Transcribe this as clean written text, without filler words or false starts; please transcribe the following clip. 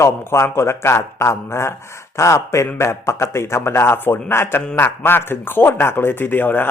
่อมความกดอากาศต่ำฮะถ้าเป็นแบบปกติธรรมดาฝนน่าจะหนักมากถึงโคตรหนักเลยทีเดียวนะ